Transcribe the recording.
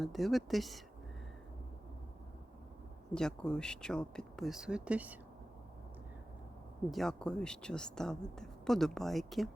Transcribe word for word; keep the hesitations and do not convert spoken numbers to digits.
Дивитесь. Дякую, що підписуєтесь. Дякую, що ставите вподобайки.